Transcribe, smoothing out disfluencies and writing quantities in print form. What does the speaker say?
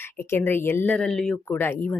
ಏಕೆಂದರೆ ಎಲ್ಲರಲ್ಲಿಯೂ ಕೂಡ ಈ.